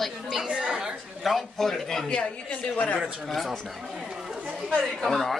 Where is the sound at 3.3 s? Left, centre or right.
Centre.